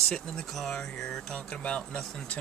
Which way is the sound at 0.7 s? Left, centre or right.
Centre.